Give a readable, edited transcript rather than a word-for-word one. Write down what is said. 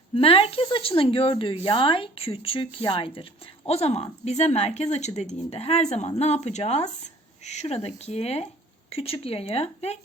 Merkez açının gördüğü yay küçük yaydır. O zaman bize merkez açı dediğinde her zaman ne yapacağız? Şuradaki küçük yayı ve